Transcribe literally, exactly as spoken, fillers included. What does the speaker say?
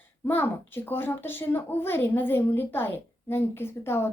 Мамо, чи кожна пташина у вирій на зиму літає? Неньки спитала.